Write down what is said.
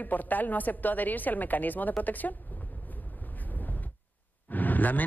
El portal no aceptó adherirse al mecanismo de protección.